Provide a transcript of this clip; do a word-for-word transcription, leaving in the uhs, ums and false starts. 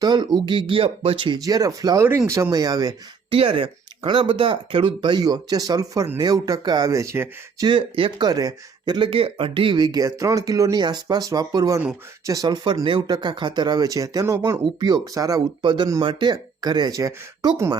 તલ ઉગી ગયા પછી જ્યારે ફ્લાવરિંગ સમય આવે ત્યારે ઘણા બધા ખેડૂત ભાઈઓ જે સલ્ફર નેવું ટકા આવે છે, જે એકરે એટલે કે અઢી વીઘે ત્રણ કિલોની આસપાસ વાપરવાનું જે સલ્ફર નેવું ટકા ખાતર આવે છે, તેનો પણ ઉપયોગ સારા ઉત્પાદન માટે કરે છે. ટૂંકમાં.